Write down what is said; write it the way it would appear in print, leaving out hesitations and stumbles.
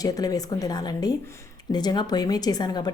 చేతిలో వేసుకుని తినాలండి. నిజంగా పొయ్యి మీద చేశాను కాబట్టి.